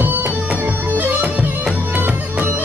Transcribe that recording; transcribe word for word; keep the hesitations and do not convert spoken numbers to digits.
(no speech)